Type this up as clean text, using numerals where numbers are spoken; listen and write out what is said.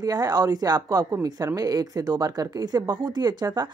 दिया है और इसे आपको मिक्सर में 1 से 2 बार करके इसे बहुत ही अच्छा सा।